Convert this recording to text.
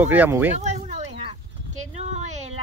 Cría muy bien. Luego es una oveja que no es la